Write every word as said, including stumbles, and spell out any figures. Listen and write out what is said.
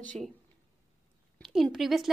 In previous